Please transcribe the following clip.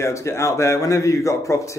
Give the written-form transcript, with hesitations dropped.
Be able to get out there. Whenever you've got a property